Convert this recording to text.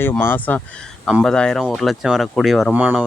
மாதம் 50,000 1 லட்சம் வரக்கூடிய வருமானம்.